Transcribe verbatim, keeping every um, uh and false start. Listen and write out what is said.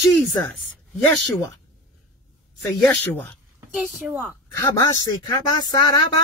Jesus. Yeshua. Say Yeshua. Yeshua. Kabase, kabasaraba.